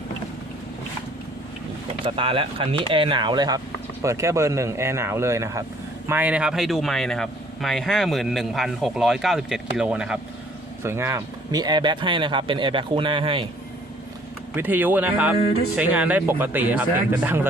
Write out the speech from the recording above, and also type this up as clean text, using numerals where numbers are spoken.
ผมสตาร์ทแล้วคันนี้แอร์หนาวเลยครับ เปิดแค่เบอร์1แอร์หนาวเลยนะครับ ไมล์นะครับให้ดูไมล์นะครับ ไมล์51,697กิโลนะครับ สวยงาม มีแอร์แบ็กให้นะครับ เป็นแอร์แบ็กคู่หน้าให้ วิทยุนะครับ ใช้งานได้ปกติครับเสียงจะดัง